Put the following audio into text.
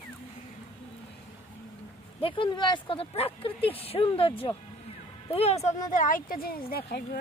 দেখুন ভিউয়ার্স, কত প্রাকৃতিক সৌন্দর্য। তো ভিউয়ার্স, আপনাদের আরেকটা জিনিস দেখাই।